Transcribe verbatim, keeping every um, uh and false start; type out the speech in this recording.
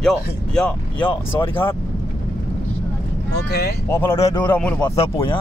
โยโยโยสวัสดีครับ โอเค พอพอเราเดินดูเรามูลว่าเซอร์ปุ๋ยนะ。